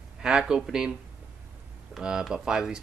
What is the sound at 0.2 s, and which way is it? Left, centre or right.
Speech, centre.